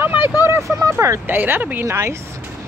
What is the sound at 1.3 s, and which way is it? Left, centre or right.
Speech, right.